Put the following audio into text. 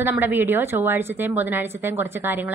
നമ്മുടെ വീഡിയോ ചൊവ്വാഴ്ചത്തെയും ബുധനാഴ്ചത്തെയും കുറച്ച് കാര്യങ്ങൾ.